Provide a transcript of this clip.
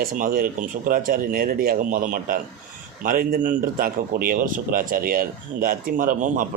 வித்தியாசமாக இருக்கும். சுக்கிராச்சாரியர் நேரடியாக மோத மாட்டார், மறைந்து நின்று தாக்கக்கூடியவர் சுக்கிராச்சாரியார். இந்த அத்திமரமும் அப்படி.